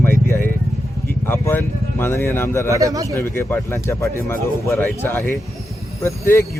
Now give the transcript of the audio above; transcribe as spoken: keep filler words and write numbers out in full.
माहिती आहे की आपण माननीय नामदार राधाकृष्ण विखे पाटलांच्या पाठीमागं उभं राहायचं आहे. प्रत्येक.